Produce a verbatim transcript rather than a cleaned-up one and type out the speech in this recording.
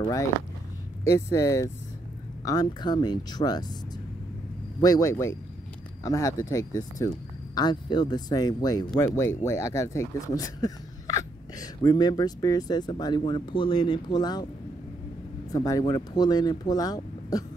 Right? It says, I'm coming, trust. Wait, wait, wait. I'm gonna have to take this too. I feel the same way. Wait, wait, wait. I gotta take this one. Remember, Spirit said somebody wanna pull in and pull out? Somebody wanna pull in and pull out?